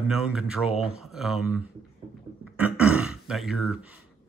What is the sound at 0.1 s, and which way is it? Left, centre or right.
Speech, centre.